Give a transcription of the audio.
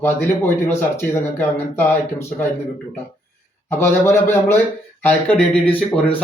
അപ്പോൾ അതിൽ പോയിട്ട് നിങ്ങൾ സെർച്ച് ചെയ്ത് നിങ്ങൾക്ക് അങ്ങനത്തെ ഐറ്റംസ് ഒക്കെ അതിൽ നിന്ന് കിട്ടും കേട്ടോ. അപ്പോൾ അതേപോലെ അപ്പോൾ നമ്മൾ അയക്ക DTDC courier.